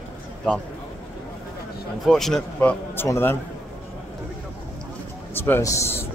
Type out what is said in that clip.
Done. Unfortunate, but it's one of them. Spurs.